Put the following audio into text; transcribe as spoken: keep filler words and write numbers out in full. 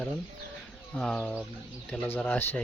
कारण त्याला जरा आशा.